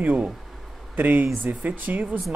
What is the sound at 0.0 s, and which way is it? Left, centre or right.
A woman's voice, right.